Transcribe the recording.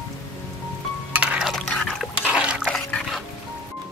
(no speech)